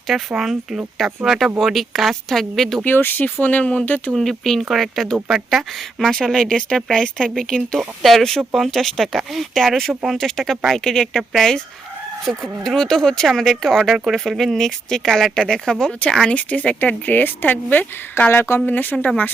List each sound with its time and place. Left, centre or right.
0.1 s speech: centre
2.8 s speech: left
3.4 s speech: left
4.1 s speech: centre
7.8 s speech: centre
13.9 s speech: centre
14.3 s speech: centre
16.3 s speech: left
18.3 s speech: left
18.6 s speech: left